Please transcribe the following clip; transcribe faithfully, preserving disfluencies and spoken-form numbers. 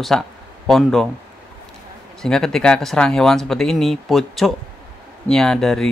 Rusak pondong. Sehingga ketika keserang hewan seperti ini, pucuknya dari